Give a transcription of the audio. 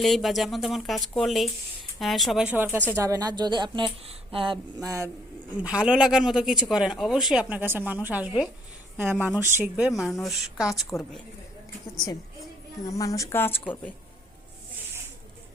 বা যেমন তেমন কাজ করলেই সবাই সবার কাছে যাবে না। যদি আপনি ভালো লাগার মতো কিছু করেন, অবশ্যই আপনার কাছে মানুষ আসবে, মানুষ শিখবে, মানুষ কাজ করবে, ঠিক আছে, মানুষ কাজ করবে।